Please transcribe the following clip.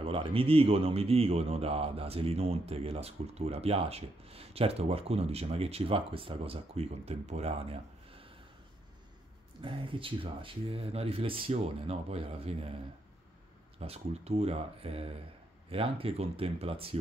Mi dicono da Selinunte che la scultura piace. Certo, qualcuno dice: ma che ci fa questa cosa qui contemporanea? Che ci fa? È una riflessione, no? Poi alla fine la scultura è anche contemplazione.